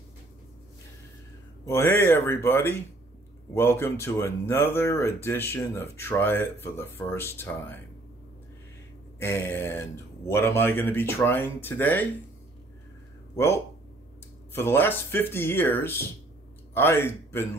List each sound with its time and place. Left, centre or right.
1.7 s speech: centre
9.2 s speech: centre
14.5 s speech: centre